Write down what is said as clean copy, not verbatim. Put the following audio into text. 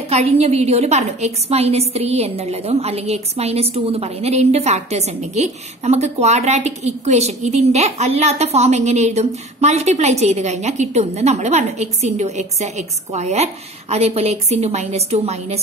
കഴിഞ്ഞ വീഡിയോയിൽ പറഞ്ഞു, x minus 3 എന്നുള്ളതും അല്ലെങ്കിൽ x minus 2 എന്ന് പറയുന്ന രണ്ട് ഫാക്ടേഴ്സ് ഉണ്ടെങ്കിൽ നമുക്ക് ക്വാഡ്രാറ്റിക് ഇക്വേഷൻ ഇതിന്റെ അല്ലാത്ത ഫോം എങ്ങനെ എഴുതും? മൾട്ടിപ്ലൈ ചെയ്ത് കഴിഞ്ഞാൽ കിട്ടുമെന്ന് നമ്മൾ പറഞ്ഞു. X into x x square, അതേപോലെ x into minus 2 minus.